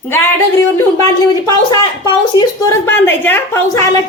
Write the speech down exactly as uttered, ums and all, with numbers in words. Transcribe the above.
गाय डगरीवर नेऊन बांधली म्हणजे पाऊस आ- पाऊस येस्तोरच बांधायच्या. पाऊस आला.